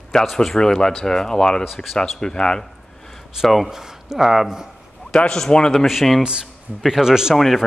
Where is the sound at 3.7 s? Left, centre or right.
Centre.